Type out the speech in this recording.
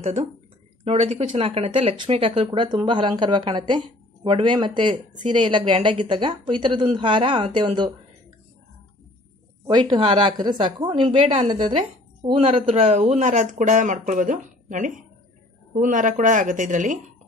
ನೋಡೋದಕ್ಕೂ ಚೆನ್ನಾಗಿ ಕಾಣುತ್ತೆ. ಲಕ್ಷ್ಮಿ ಹಾಕಿದ್ರು ಕೂಡ ತುಂಬ ಅಲಂಕಾರವಾಗಿ ಕಾಣುತ್ತೆ. ಒಡವೆ ಮತ್ತು ಸೀರೆ ಎಲ್ಲ ಗ್ರ್ಯಾಂಡಾಗಿದ್ದಾಗ ಈ ಥರದೊಂದು ಹಾರ ಮತ್ತು ಒಂದು ವೈಟ್ ಹಾರ ಹಾಕಿದ್ರೆ ಸಾಕು. ನಿಮ್ಗೆ ಬೇಡ ಅನ್ನೋದಾದರೆ ಹೂನಾರ ಕೂಡ ಮಾಡ್ಕೊಳ್ಬೋದು. ನೋಡಿ, ಹೂನಾರ ಕೂಡ ಆಗುತ್ತೆ ಇದರಲ್ಲಿ.